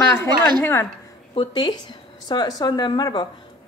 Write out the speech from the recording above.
Hang on, hang on. Putih, so the marble.